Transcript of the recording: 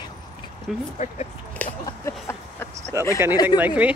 Does that look anything like me?